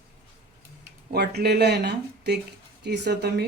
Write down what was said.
वाटलेलं आहे ना ते किस आता मी.